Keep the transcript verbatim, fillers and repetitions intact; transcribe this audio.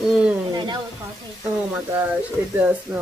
Mm. And I know it's gonna taste Oh my gosh, it does smell.